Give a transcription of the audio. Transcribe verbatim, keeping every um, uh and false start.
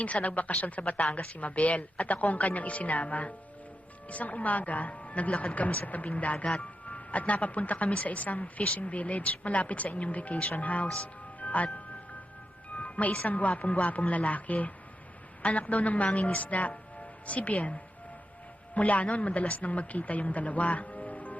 Minsan nagbakasyon sa Batangas si Mabel at ako ang kanyang isinama. Isang umaga, naglakad kami sa tabing dagat at napapunta kami sa isang fishing village malapit sa inyong vacation house. At may isang gwapong-gwapong lalaki. Anak daw ng mangingisda, si Bien. Mula noon, madalas nang magkita yung dalawa.